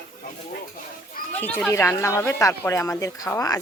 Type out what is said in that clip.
খিচুড়ি রান্না হবে, তারপরে আমাদের খাওয়া।